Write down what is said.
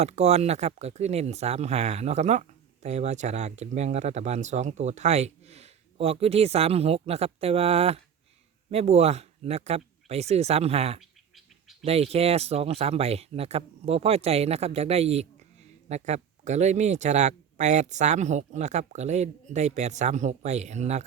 ดก่อนนะครับก็คือเน้น35เนาะครับเนาะแต่ว่าฉลากกินแบ่งรัฐบาล2ตัวไทย ออกอยู่ที่36นะครับ แต่ว่า แม่บัวนะครับไปซื้อ35ได้แค่2-3ใบนะครับบ่พอใจนะครับอยากได้อีก นะครับ ก็เลยมีฉลาก836นะครับ ก็เลยได้836ไปนะ